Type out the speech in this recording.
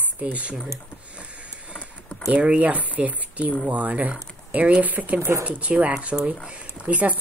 Station. Area 51. Area freaking 52, actually. At least that's